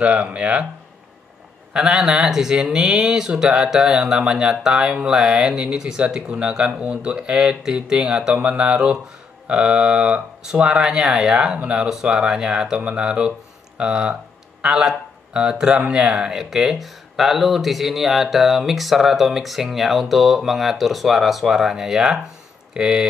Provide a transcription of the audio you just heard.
Drum ya. Anak-anak, di sini sudah ada yang namanya timeline. Ini bisa digunakan untuk editing atau menaruh suaranya ya, menaruh suaranya atau menaruh alat drumnya. Oke. Lalu di sini ada mixer atau mixingnya untuk mengatur suara-suaranya ya. Oke.